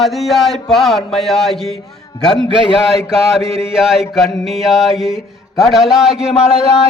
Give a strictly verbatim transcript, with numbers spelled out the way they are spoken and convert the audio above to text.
நதியாய் பான்மையாகி கங்கையாய் காவிரியாய் கன்னியாகி கடலாகி மலையாய்.